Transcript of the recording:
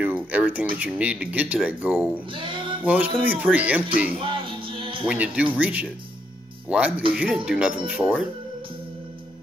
Everything that you need to get to that goal, well, it's going to be pretty empty when you do reach it. Why? Because you didn't do nothing for it.